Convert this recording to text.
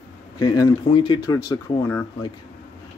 Okay, and point it towards the corner, like.